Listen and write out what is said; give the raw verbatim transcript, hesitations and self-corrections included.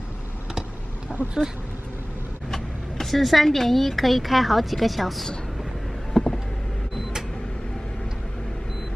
调至十三点一，可以开好几个小时。